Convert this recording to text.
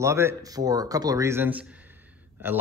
Love it for a couple of reasons. I